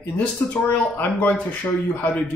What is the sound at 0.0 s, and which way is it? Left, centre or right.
Speech, left.